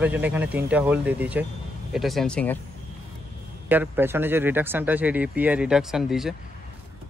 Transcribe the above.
জন্য এখানে তিনটা হোল দিয়ে দিয়েছে, এটা সেন্সিংয়ের। আর পেছনে যে রিডাকশানটা আছে, এটি EPI reduction দিয়েছে।